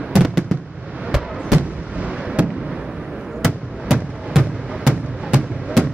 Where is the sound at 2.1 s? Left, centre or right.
Centre.